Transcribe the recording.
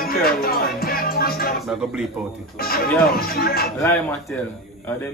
Terrible, man. I go bleep out it. Yo, lie, Mattel. Them.